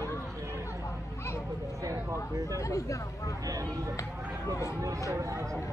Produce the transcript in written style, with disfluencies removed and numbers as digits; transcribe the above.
Santa Claus beard. With a Minnesota accent.